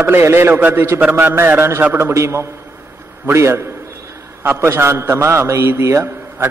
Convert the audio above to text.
இலையில உட்காந்து வச்சு பரமாறினா யாரானு சாப்பிட முடியுமோ? முடியாது. அப்ப சாந்தமா அமைதியா.